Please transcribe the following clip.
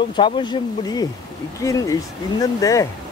좀 잡으신 분이 있긴 있는데.